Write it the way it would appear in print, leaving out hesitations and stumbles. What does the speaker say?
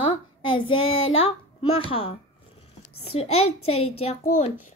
أزال، محى. السؤال الثالث يقول.